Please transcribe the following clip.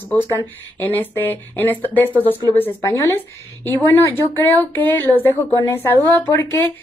Buscan de estos dos clubes españoles. Y bueno, yo creo que los dejo con esa duda porque